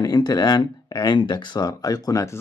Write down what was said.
يعني أنت الآن عندك صار أيقونات.